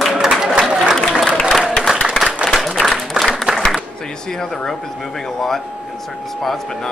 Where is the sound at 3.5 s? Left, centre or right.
Right.